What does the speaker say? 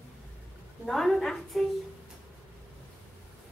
89.